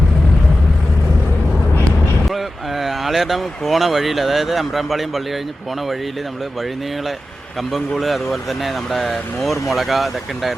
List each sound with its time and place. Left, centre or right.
2.3 s speech: centre
7.7 s speech: centre